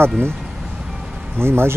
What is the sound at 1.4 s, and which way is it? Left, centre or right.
Speech, right.